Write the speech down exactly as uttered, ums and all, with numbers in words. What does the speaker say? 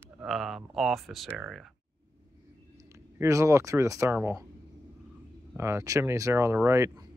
um, office area. Here's a look through the thermal. Uh, chimneys there on the right.